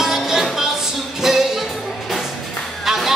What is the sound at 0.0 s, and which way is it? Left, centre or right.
Music, centre.